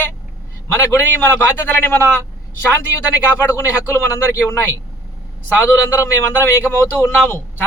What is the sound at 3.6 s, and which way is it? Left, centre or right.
Speech, left.